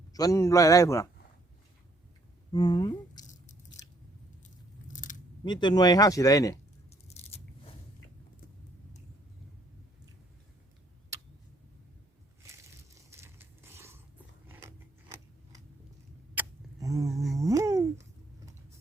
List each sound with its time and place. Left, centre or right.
0.1 s speech: centre
2.5 s speech: centre
3.2 s biting: left
4.9 s a sound: left
5.5 s speech: centre
6.9 s biting: left
12.4 s a sound: centre
14.4 s biting: centre
16.3 s a sound: centre
17.3 s dog: centre